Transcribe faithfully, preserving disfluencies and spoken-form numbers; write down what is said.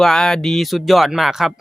ว่าดีสุดยอดมากครับ